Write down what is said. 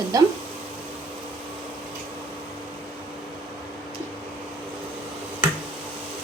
చేద్దాం.